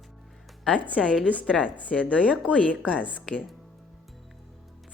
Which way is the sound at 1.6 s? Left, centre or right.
Left.